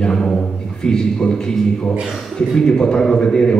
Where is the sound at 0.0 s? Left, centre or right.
Centre.